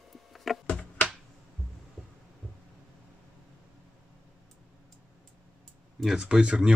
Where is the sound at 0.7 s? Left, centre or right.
Left.